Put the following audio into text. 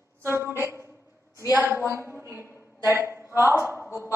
So today we are going to read that how Gopal.